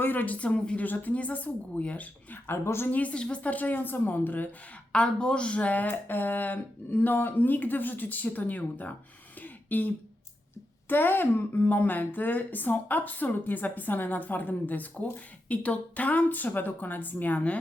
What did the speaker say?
Twoi rodzice mówili, że ty nie zasługujesz, albo że nie jesteś wystarczająco mądry, albo że no, nigdy w życiu ci się to nie uda. I te momenty są absolutnie zapisane na twardym dysku i to tam trzeba dokonać zmiany.